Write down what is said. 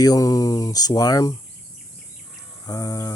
Yung swarm.